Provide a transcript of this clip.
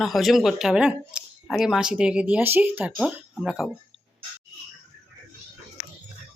হজম করতে হবে না, আগে মাসিদেরকে দিয়ে আসি, তারপর আমরা খাবো।